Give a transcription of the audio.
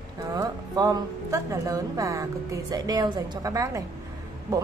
Đó, form rất là lớn và cực kỳ dễ đeo dành cho các bác này. Bộ.